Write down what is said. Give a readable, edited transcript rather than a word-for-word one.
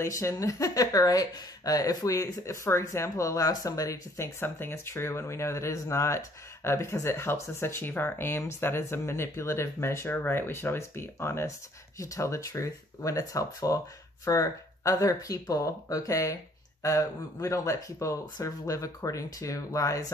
Right? If we, for example, allow somebody to think something is true when we know that it is not, because it helps us achieve our aims, that is a manipulative measure, right? We should always be honest. We should tell the truth when it's helpful for other people, okay? We don't let people sort of live according to lies.